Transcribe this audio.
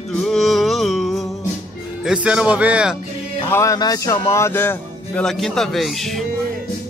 Esse ano eu vou ver How I Met Your Mother pela quinta vez.